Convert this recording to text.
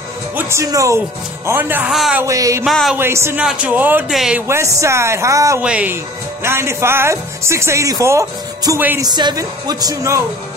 What you know? On the highway, my way, Sinatra all day, West Side Highway, 95, 684, 287, what you know?